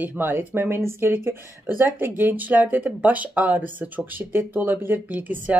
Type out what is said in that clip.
İhmal etmemeniz gerekiyor. Özellikle gençlerde de baş ağrısı çok şiddetli olabilir. Bilgisayar